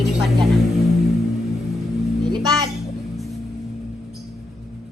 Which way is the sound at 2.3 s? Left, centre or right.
Centre.